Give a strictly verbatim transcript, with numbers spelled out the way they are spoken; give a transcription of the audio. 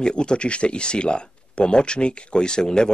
Je utočište i sila, pomoćnik koji se u nevolji.